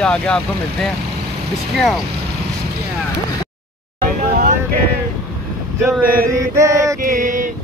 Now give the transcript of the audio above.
आगे आपको मिलते हैं। जो मेरी देखी।